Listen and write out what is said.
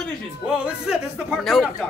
Whoa, this is it. This is the part coming up, Doc.